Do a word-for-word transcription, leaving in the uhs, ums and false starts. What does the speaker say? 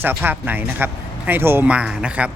สภาพไหนนะครับ ให้โทรมานะครับ